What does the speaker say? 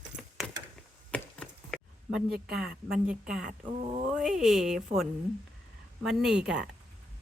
บรรยากาศ บรรยากาศ โอ้ย ฝน วันนี้กะ